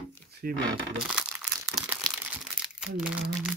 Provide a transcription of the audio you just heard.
Sì, mostra.